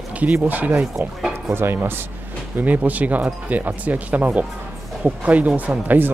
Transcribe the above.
切り干し大根ございます。梅干しがあって、厚焼き卵、北海道産大豆。